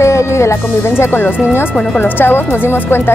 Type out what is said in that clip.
De ello y de la convivencia con los niños, bueno, con los chavos, nos dimos cuenta.